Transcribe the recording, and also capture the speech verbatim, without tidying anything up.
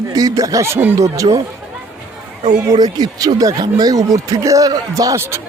দেখার সৌন্দর্য, উপরে কিচ্ছু দেখার নেই, উপর থেকে জাস্ট।